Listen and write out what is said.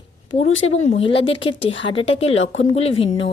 পুরুষ এবং মহিলাদের ক্ষেত্রে হার্ট অ্যাটাকের লক্ষণগুলি ভিন্ন।